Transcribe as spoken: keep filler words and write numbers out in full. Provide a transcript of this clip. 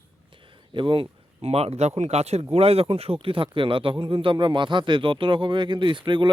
এবং যখন গাছের গোড়ায় যখন শক্তি থাকে না, তখন কিন্তু আমরা মাথাতে যত রকমের কিন্তু স্প্রেগুলো।